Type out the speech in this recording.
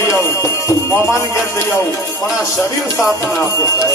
આવું, મોમાન ઘેર જઈ આવું, પણ આ શરીર સાથ ના આપે સાહેબ.